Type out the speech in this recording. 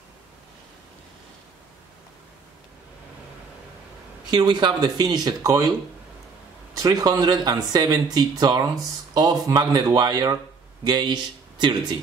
Here we have the finished coil, 370 turns of magnet wire gauge 30.